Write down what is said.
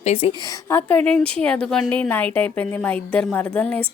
చెప్పేసి అక్కడి నుంచి అదిగోండి నైట్ అయిపోయింది. మా ఇద్దరు మరదల్ని.